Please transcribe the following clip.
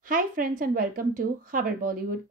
Hi friends and welcome to Khabar Bollywood.